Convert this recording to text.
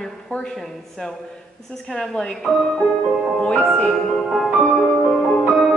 Your portions. So this is kind of like voicing.